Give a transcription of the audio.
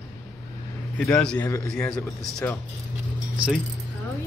He does. He has it with his tail. See? Oh,